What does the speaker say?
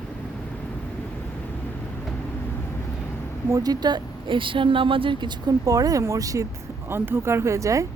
মসজিদটা এশার নামাজের কিছুক্ষণ পরে মসজিদ অন্ধকার হয়ে যায়।